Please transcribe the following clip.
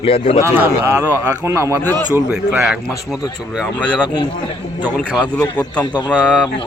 প্লেয়ারদের বাছাই হবে? আরও এখন আমাদের চলবে, প্রায় এক মাস মতো চলবে। আমরা যেরকম যখন খেলাধুলো করতাম তো আমরা।